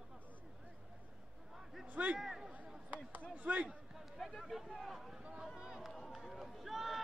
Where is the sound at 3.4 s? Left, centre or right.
Right.